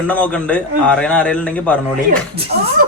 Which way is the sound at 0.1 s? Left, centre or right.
Centre.